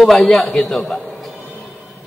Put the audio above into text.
Banyak kito, Pak.